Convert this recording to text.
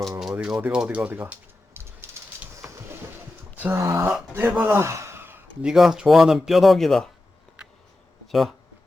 어디가 어디가 어디가 어디가. 자, 대박아. 네가 좋아하는 뼈덕이다. 자.